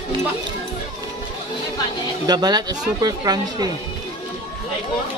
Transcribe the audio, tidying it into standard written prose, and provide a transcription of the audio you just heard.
The balat is super crunchy.